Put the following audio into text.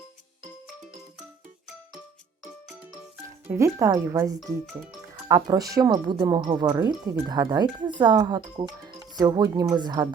Вітаю вас, діти! А про що ми будемо говорити, відгадайте загадку. Сьогодні ми згадаємо.